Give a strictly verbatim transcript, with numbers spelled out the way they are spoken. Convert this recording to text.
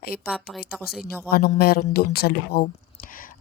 Ay ipapakita ko sa inyo kung anong meron doon sa loob.